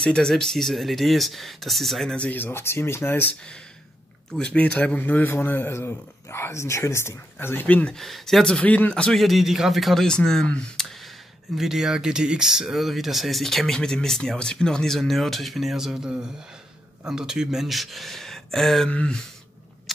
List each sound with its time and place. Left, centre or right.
0.0 s speech: centre
2.1 s speech: centre
4.3 s speech: centre
7.9 s speech: centre
8.5 s speech: centre
11.5 s speech: centre